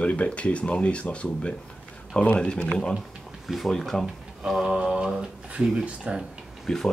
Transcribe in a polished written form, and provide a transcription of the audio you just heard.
Very bad case. Normally it's not so bad. How long has this been going on before you come? 3 weeks time. Before.